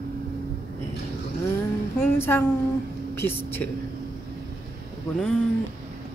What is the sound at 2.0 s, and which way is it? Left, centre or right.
Speech, centre.